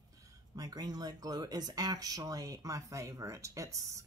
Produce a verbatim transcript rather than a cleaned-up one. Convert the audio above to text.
My green lid glue is actually my favorite. It's